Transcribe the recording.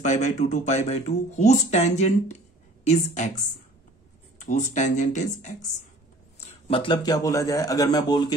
Pi by 2 to pi by 2 whose tangent is x, whose tangent is x। मतलब क्या बोला जाए, अगर मैं बोल के